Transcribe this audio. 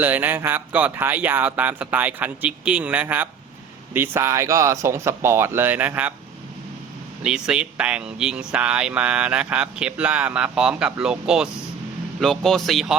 เลยนะครับ ก็ท้ายยาวตามสไตล์คัน jigging นะครับ ดีไซน์ก็ทรงสปอร์ตเลยนะครับ resist แต่งยิงทรายมานะครับ Kevlar มาพร้อมกับโลโก้ Sea